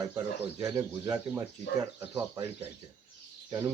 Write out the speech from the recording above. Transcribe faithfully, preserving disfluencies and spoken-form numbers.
Wiper હતો, જેને ગુજરાતીમાં ચીચર અથવા પૈડ કહે છે. તેનું.